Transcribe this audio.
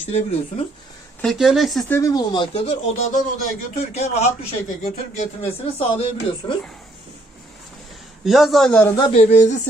Değiştirebiliyorsunuz. Tekerlek sistemi bulunmaktadır. Odadan odaya götürürken rahat bir şekilde götürüp getirmesini sağlayabiliyorsunuz. Yaz aylarında bebeğinizi